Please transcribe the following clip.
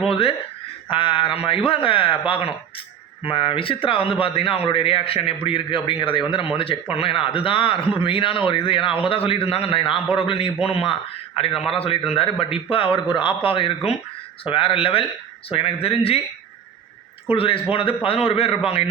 போது நம்ம இவங்க பார்க்கணும். நம்ம விசித்ரா வந்து பார்த்தீங்கன்னா அவங்களுடைய ரியாக்ஷன் எப்படி இருக்குது அப்படிங்கிறதை வந்து நம்ம வந்து செக் பண்ணணும். ஏன்னா அதுதான் ரொம்ப மெயினான ஒரு இது. ஏன்னா அவங்க தான் சொல்லிட்டு இருந்தாங்க, நான் போகிறக்குள்ள நீங்கள் போகணுமா அப்படின்ற மாதிரிலாம் சொல்லிட்டு இருந்தார். பட் இப்போ அவருக்கு ஒரு ஆப்பாக இருக்கும். ஸோ வேறு லெவல். ஸோ எனக்கு தெரிஞ்சு கூல் சுரேஷ் போனது 11 பேர் இருப்பாங்க.